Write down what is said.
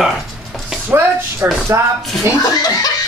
Switch or stop. Ancient.